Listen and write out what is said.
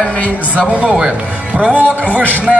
Забудови. Провулок Вишневий.